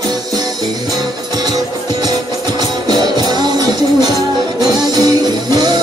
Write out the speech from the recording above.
Kau coba lagi.